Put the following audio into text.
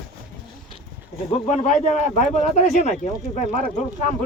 એટલે ભગવાન ભાઈ ભાઈ બધા અત્યારે છે ને કે હું કીધું ભાઈ મારે થોડું કામ.